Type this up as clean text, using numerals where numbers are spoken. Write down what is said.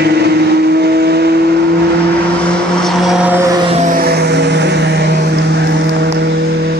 (no speech)